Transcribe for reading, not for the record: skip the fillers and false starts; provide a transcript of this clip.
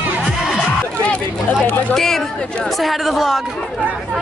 Okay, Gabe, say hi to the vlog.